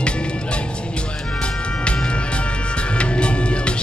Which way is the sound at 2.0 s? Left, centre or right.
Left.